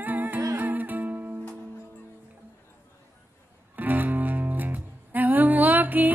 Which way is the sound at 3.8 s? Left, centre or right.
Right.